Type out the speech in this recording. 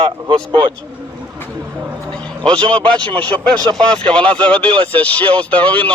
Господь. Отже, ми бачимо, що перша Пасха, вона зародилася ще у старовинному.